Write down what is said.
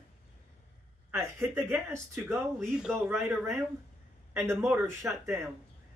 I hit the gas to go, leave, go right around, and the motor shut down.